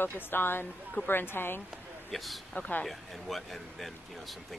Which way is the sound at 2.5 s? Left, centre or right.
Left.